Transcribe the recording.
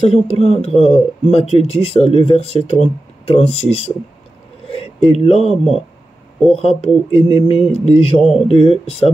Nous allons prendre Matthieu 10, le verset 36. Et l'homme aura pour ennemi les gens de sa